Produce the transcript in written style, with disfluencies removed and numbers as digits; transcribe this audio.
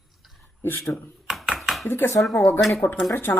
ಇಷ್ಟು. ಇದಕ್ಕೆ ಸ್ವಲ್ಪ ಒಗ್ಗರಣೆ ಕೊಟ್ಕೊಂಡ್ರೆ ಚೆನ್ನಾಗಿ.